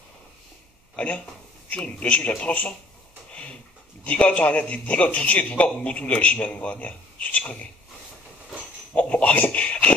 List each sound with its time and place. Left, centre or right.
0.9 s a man's voice: left
4.0 s a man's voice: left
8.9 s a sound: left